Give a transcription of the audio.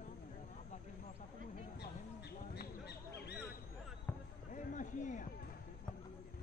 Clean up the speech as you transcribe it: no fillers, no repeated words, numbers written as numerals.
Ei, manchinha.